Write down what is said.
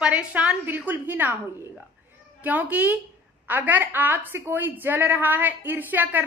परेशान बिल्कुल भी ना होइएगा, क्योंकि अगर आपसे कोई जल रहा है, ईर्ष्या कर